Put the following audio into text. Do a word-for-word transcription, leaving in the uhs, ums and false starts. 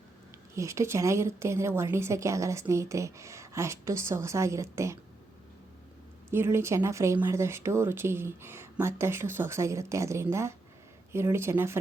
ಎಷ್ಟು ಚೆನ್ನಾಗಿರುತ್ತೆ ಅಂದರೆ ವರ್ಣಿಸೋಕ್ಕೆ ಆಗಲ್ಲ ಸ್ನೇಹಿತರೆ, ಅಷ್ಟು ಸೊಗಸಾಗಿರುತ್ತೆ. ಈರುಳ್ಳಿ ಚೆನ್ನಾಗಿ ಫ್ರೈ ಮಾಡಿದಷ್ಟು ರುಚಿ ಮತ್ತಷ್ಟು ಸೊಗಸಾಗಿರುತ್ತೆ. ಅದರಿಂದ ಈರುಳ್ಳಿ ಚೆನ್ನಾಗಿ ಫ್ರೈ.